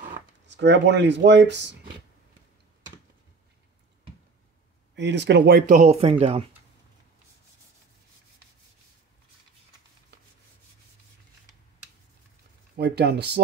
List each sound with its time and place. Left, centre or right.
0.5 s speech: right
4.9 s speech: right
10.1 s rub: right
12.7 s speech: right